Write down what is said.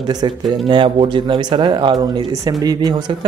देख सकते हैं नया बोर्ड जितना भी सारा है R19 SMD भी हो सकता।